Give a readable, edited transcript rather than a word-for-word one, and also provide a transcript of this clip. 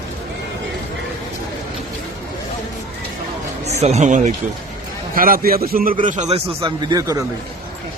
আসসালামু আলাইকুম। খারাপ, তুই এত সুন্দর করে সাজাইছিস, আমি ভিডিও করে লই।